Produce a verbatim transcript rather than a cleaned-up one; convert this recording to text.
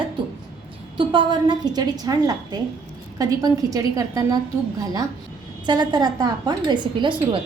तूप. तुपावर ना खिचडी छान लागते. कधी पण खिचडी करताना तूप घाला. चला तर आता आपण रेसिपीला सुरुवात.